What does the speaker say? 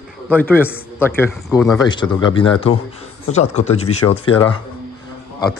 No i tu jest takie główne wejście do gabinetu. Rzadko te drzwi się otwiera. A